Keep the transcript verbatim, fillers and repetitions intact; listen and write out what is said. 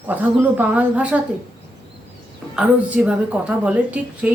কথাগুলো বাঙাল ভাষাতে, আরও যেভাবে কথা বলে ঠিক সেই।